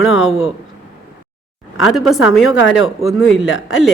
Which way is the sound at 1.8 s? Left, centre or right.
Centre.